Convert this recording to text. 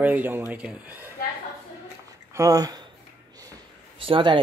Really don't like it. Huh? It's not that.